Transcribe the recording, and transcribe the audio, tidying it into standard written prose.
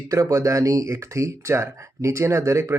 ચિત્રપદાની 1થી 4. નીચેના દરેક.